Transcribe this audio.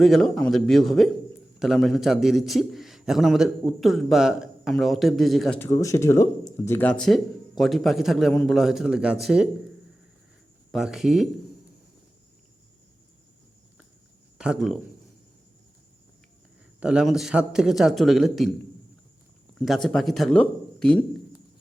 গেল, আমাদের বিয়োগ হবে, তাহলে আমরা এখানে 4 দিয়ে দিচ্ছি। এখন আমাদের উত্তর বা আমরা অতএব দিয়ে যে কাজটি করব সেটি হলো যে গাছে কয়টি পাখি থাকলো এমন বলা হয়েছে, তাহলে গাছে পাখি থাকলো, তাহলে আমাদের 7 থেকে 4 চলে গেলে 3, গাছে পাখি থাকলো 3।